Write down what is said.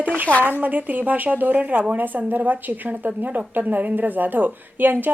शाळांमध्ये त्रिभाषा धोरण राबवण्यासंदर्भात शिक्षणतज्ज्ञ डॉक्टर नरेंद्र जाधव यांच्या.